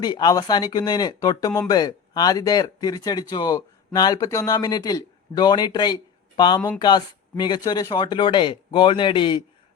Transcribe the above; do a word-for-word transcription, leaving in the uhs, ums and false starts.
അവസാനിക്കുന്നതിന് തൊട്ടുമുമ്പ് ആതിഥേയർ തിരിച്ചടിച്ചു. നാൽപ്പത്തിയൊന്നാം മിനിറ്റിൽ ഡോണി ട്രൈ പാമുങ്കാസ് മികച്ചൊരു ഷോട്ടിലൂടെ ഗോൾ നേടി.